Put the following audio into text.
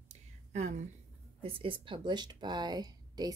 This is published by